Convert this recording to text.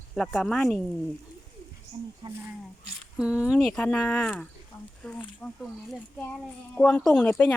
แล้วก็มานี่ อันนี้คะน้าค่ะ นี่คะน้า กวางตุ้งกวางตุ้งนี่เริ่มแก่แล้ว กวางตุ้งนี่เป็นหยัง